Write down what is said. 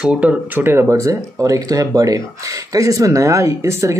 छोटे रबर्स है और एक तो है बड़े। गाइस इसमें नया इस तरीके।